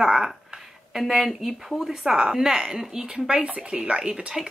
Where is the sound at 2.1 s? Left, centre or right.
Centre.